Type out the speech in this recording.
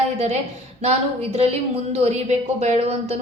ಇದ್ದಾರೆ. ನಾನು ಇದರಲ್ಲಿ ಮುಂದುವರಿಬೇಕೋ ಬೇಡವೋ ಅಂತಲೂ.